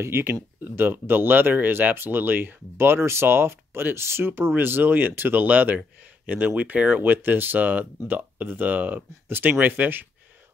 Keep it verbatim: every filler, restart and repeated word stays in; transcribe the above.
You can the the leather is absolutely butter soft, but it's super resilient to the leather. And then we pair it with this uh, the the the stingray fish.